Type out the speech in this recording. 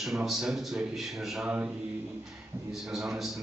Trzyma w sercu jakiś żal i związany z tym.